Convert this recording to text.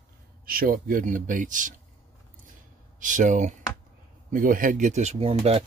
show up good in the baits. So let me go ahead and get this warmed back